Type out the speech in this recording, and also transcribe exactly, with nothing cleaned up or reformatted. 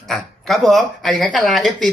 อ่ะครับผมอ่ะอย่างนั้นก็ลา FC.